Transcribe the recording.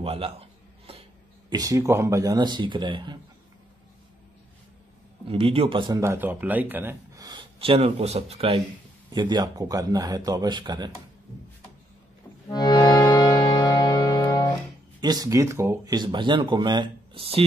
वाला, इसी को हम बजाना सीख रहे हैं। वीडियो पसंद आए तो आप लाइक करें, चैनल को सब्सक्राइब यदि आपको करना है तो अवश्य करें। इस गीत को, इस भजन को मैं सी।